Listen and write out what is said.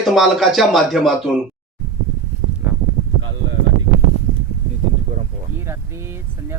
मालकाच्या माध्यमातून. काल रात्री नितीन तुकाराम पवार. ही रात्री संध्याकाळी.